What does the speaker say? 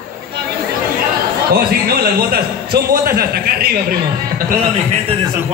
Oh, sí, no, las botas, son botas hasta acá arriba, primo. Toda mi gente de San Juan.